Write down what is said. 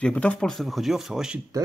Jakby to w Polsce wychodziło w całości, też.